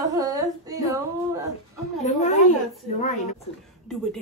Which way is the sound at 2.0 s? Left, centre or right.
Centre.